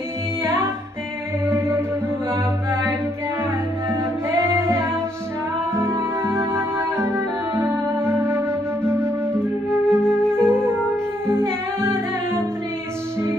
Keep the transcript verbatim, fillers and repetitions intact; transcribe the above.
E ardeu apagada pela chama. E o que era triste.